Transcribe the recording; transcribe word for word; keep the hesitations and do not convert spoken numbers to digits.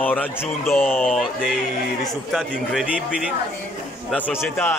Ho raggiunto dei risultati incredibili, la società.